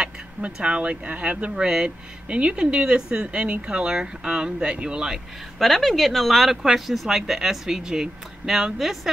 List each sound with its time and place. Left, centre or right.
0.0 s speech: right
1.5 s speech: centre
5.6 s speech: centre